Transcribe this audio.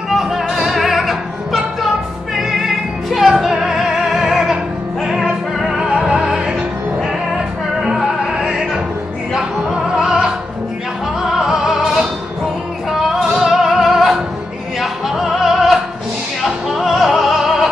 Know them, but don't think of them. They're prime, they're prime. Ja, ja, ja, ja, ja.